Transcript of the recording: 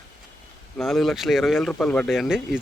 4,20,000 రూపాయలు పడ్డాయండి. ఈ.